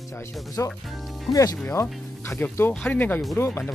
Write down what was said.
자, 아이실업에서 구매하시고요. 가격도 할인된 가격으로 만나.